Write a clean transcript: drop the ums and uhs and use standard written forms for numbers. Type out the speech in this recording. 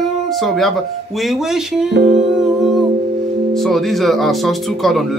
So we have a we wish you. So these are our sus2 chord on the